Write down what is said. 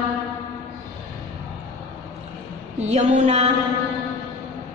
Yamuna.